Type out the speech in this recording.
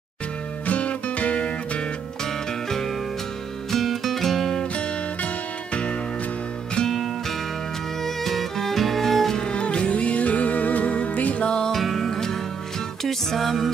Do you belong to some?